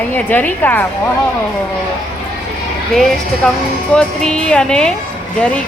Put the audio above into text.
અહીંયા જરી કામ, ઓહો, બેસ્ટ કંકોત્રી અને જરી.